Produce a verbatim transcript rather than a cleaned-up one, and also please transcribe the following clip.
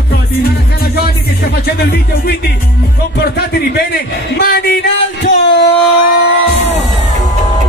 Calagoni che sta facendo il video, quindi comportatevi bene, mani in alto!